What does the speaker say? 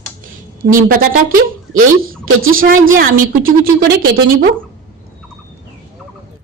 নিম পাতাটাকে এই কেচির সাহায্যে আমি কুচি কুচি করে কেটে নিব।